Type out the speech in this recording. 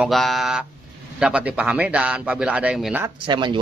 Semoga dapat dipahami dan apabila ada yang minat, saya menjual.